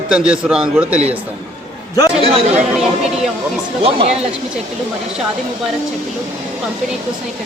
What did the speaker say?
వ్యక్తం చేస్తున్నారని కూడా తెలియజేస్తా ఉన్నాం. మండలంలోని ఎంపీడీఏ ఆఫీస్లో కళ్యాణ లక్ష్మి చెక్కులు మరియు షాదీ ముబారక్ చెక్కులు పంపిణీ కోసం ఇక్కడ.